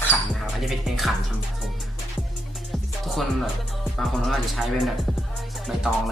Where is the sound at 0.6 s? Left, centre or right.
Centre.